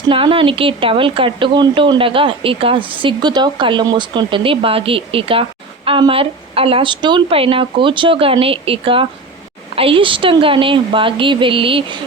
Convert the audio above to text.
స్నానానికి టవల్ కట్టుకుంటూ ఉండగా ఇక సిగ్గుతో కళ్ళు మూసుకుంటుంది బాగి. ఇక అమర్ అలా స్టూల్ పైన కూర్చోగానే ఇక అయిష్టంగానే బాగి వెళ్ళి.